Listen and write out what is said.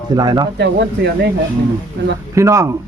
สิหลายเนาะ เขาเจ้าวนเสือในหกแม่นบ่ พี่น้อง